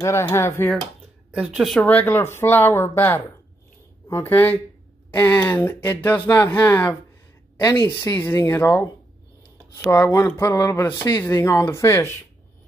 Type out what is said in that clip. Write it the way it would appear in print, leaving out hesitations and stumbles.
That I have here is just a regular flour batter, okay? And it does not have any seasoning at all. So I want to put a little bit of seasoning on the fish.